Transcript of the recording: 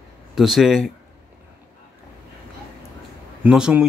Entonces, no son muy